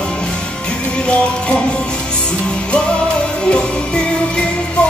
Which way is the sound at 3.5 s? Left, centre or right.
Centre.